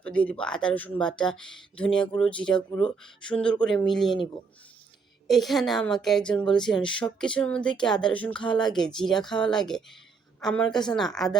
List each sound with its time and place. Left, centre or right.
0.0 s a woman's voice: centre
5.3 s a woman's voice: centre